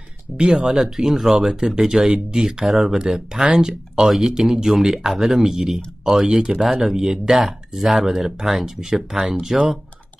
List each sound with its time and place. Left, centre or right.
0.5 s speech: centre